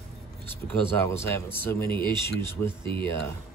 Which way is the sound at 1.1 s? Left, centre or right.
Centre.